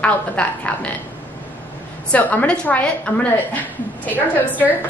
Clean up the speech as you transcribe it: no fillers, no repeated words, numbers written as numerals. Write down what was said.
Out of that cabinet. So I'm gonna try it. I'm gonna take our toaster.